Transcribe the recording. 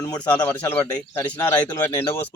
2-3 సార్లు వర్షాలు పడ్డాయి. తడిసిన రైతులు వాటిని ఎండబోసుకు.